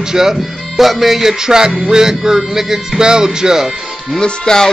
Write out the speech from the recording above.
Ya. But man, your track record, nigga, expelled ya. Nostalgia.